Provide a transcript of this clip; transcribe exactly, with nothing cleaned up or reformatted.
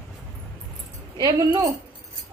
ए Munnu.